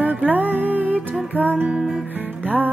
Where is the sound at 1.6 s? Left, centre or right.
Right.